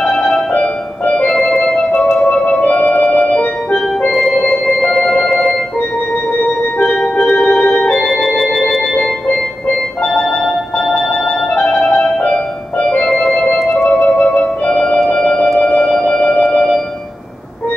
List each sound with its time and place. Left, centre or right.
1.0 s music: left
1.4 s organ: centre
2.0 s music: centre
4.1 s music: centre
6.6 s organ: left
8.0 s organ: centre
10.0 s music: centre
11.1 s music: centre
12.9 s organ: centre
13.8 s music: left